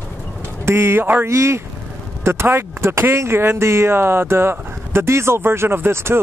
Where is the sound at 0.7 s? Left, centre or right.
Right.